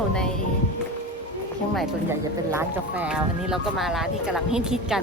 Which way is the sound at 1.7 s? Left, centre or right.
Centre.